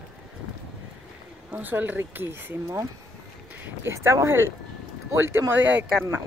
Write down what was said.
Un sol riquísimo. Y estamos el último día de carnaval.